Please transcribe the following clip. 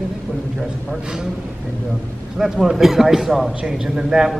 I think, when Jurassic Park came out. And so that's one of the things I saw change, and then that